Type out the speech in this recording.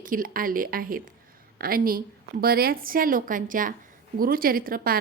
देखील आले आहेत आणि बऱ्याचशा लोकांच्या गुरुचरित्र.